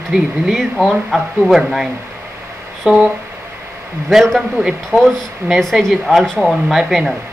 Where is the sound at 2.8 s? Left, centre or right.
Centre.